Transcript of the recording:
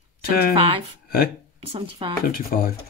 75. Hey? 75. 75.